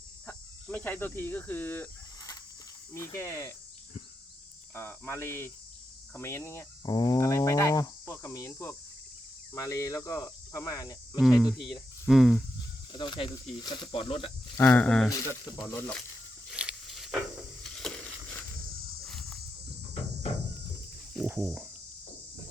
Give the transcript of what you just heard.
ถ้าไม่ใช้ตัว T ก็คือ มีแค่มาเลเขมรอย่างเงี้ย อ๋อ อะไรไปได้ครับพวกเขมรพวกมาเลแล้วก็พม่าเนี่ยไม่ใช้ตัว T นะ อืม ไม่ต้องใช้ตัว T พาสปอร์ตรถอ่ะ อ่า ไม่มีพาสปอร์ตรถหรอก โอ้โห